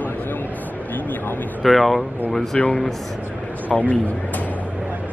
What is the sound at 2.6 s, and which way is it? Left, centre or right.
Speech, left.